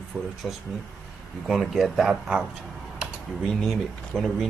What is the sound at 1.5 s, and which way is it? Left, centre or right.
Speech, centre.